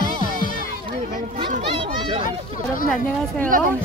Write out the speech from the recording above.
여러분 안녕하세요.